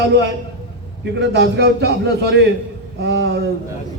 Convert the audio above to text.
चालू आहे. तिकडे दासगावचा आपलं, सॉरी.